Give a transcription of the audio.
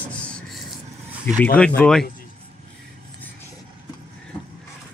You be good boy.